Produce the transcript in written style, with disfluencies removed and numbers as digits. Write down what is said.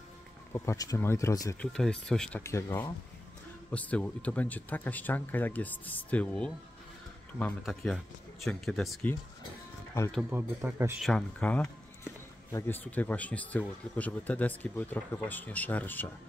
Popatrzcie, moi drodzy, tutaj jest coś takiego o z tyłu i to będzie taka ścianka, jak jest z tyłu. Tu mamy takie cienkie deski, ale to byłaby taka ścianka, jak jest tutaj właśnie z tyłu, tylko żeby te deski były trochę właśnie szersze.